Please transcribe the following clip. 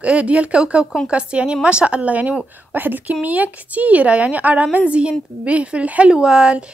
ديال كاوكاو concassé، يعني ما شاء الله، يعني واحد الكمية كثيرة، يعني أرى ما نزين به في الحلوى.